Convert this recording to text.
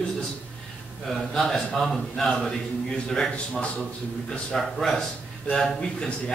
Use this, not as commonly now, but they can use the rectus muscle to reconstruct breast. But that weakens the